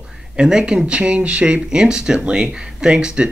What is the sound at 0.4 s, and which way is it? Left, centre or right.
Speech, centre.